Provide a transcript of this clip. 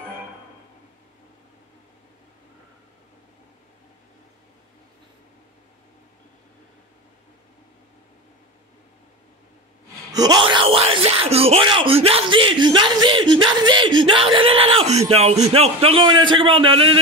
Oh no, what is that? Oh no, not the, not the, not the, no, no, no, no, no, no, no, don't go in there, Tinkerbell, no, no, no,